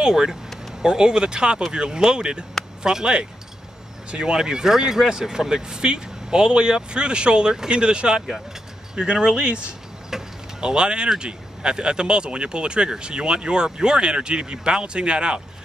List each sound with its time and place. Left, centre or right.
0.0 s speech: centre
10.1 s vehicle: right
11.1 s speech: right